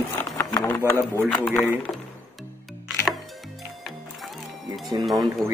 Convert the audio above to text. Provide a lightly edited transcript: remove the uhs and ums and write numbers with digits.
Knob वाला bolt हो गया, ये चेन माउंट हो गया।